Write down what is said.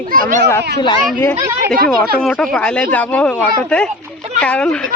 আমরা যাচ্ছি লাইন দিয়ে, দেখি অটো মোটো পাইলে যাব অটোতে, কারণ।